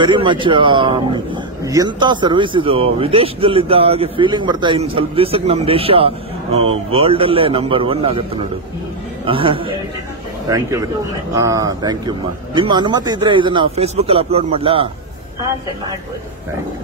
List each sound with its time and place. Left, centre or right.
0.0 s speech: right